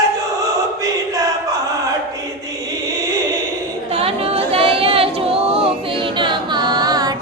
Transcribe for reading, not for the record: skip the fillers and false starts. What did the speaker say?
చూపిన మాటిది. తను దయ చూపిన.